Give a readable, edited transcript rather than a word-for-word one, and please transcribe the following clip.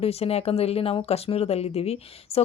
ವಿಷಯನೇ, ಯಾಕಂದರೆ ಇಲ್ಲಿ ನಾವು ಕಾಶ್ಮೀರದಲ್ಲಿದ್ದೀವಿ. ಸೊ.